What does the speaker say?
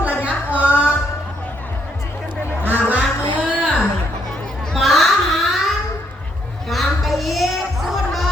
ระยับออก วางมือ ขวาหัน กลางไปอีกสู้